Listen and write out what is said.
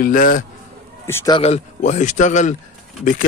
الله اشتغل وهيشتغل.